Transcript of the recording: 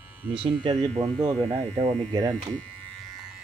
মেশিনটা যে বন্ধ হবে না এটাও আমি গ্যারান্টি।